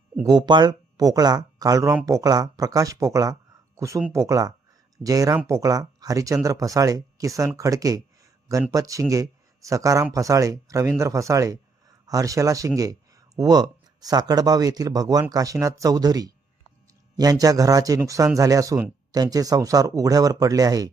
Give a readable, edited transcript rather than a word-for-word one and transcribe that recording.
गोपाळ पोकळा, काळूराम पोकळा, प्रकाश पोकळा, कुसुम पोकळा, जयराम पोकळा, हरिचंद्र फसाळे, किसन खडके, गणपत शिंगे, सखाराम फसाळे, रवींद्र फसाळे, हर्षला शिंगे व साकडबाव येथील भगवान काशीनाथ चौधरी यांच्या घराचे नुकसान झाले असून त्यांचे संसार उघड्यावर पडले आहे.